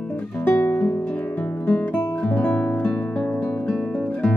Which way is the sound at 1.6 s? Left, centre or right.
Left.